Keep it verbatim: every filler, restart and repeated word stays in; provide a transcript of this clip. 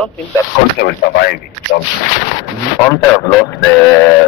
Don't think that Conte will survive in Chelsea. Conte has lost the.